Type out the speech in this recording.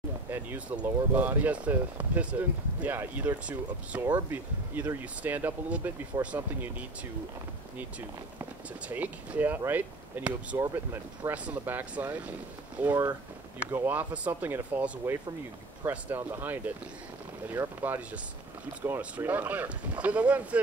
And use the lower body. Just a piston? Yeah, either to absorb, either you stand up a little bit before something you need to take, right? And you absorb it and then press on the backside, or you go off of something and it falls away from you, you press down behind it, and your upper body just keeps going a straight line. So the ones that